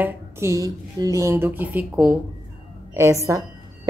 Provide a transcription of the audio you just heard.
Que lindo que ficou essa.